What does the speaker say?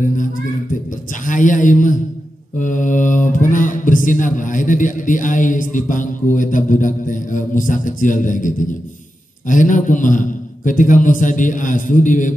Bercahaya ieu mah, pernah bersinar lah. Akhirnya di ais, di pangku eta budak teh, Musa kecil teh gitu nya. Akhirnya kumaha? Ketika Musa diasuh di.